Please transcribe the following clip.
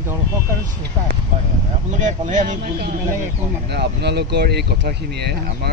দৰ্শক আৰু শ্ৰোতা। আপোনালোকে ক'লেহে আমি ভুল। বেলেগ একো নাই। আপোনালোকৰ এই কথাখিনিয়ে আমাক।